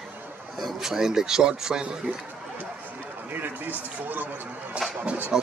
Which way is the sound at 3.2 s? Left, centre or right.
Right.